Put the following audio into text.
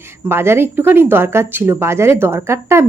বাজারে একটুখানি দরকার ছিল, বাজারে দরকারটা।